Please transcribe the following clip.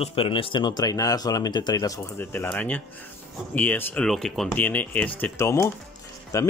Pero en este no trae nada, solamente trae las hojas de telaraña y es lo que contiene este tomo. También.